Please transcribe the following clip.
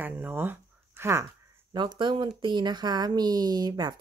กันเนาะค่ะดรมนตรีนะคะมีแบบ